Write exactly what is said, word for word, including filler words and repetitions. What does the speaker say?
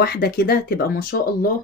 واحدة كده تبقى ما شاء الله.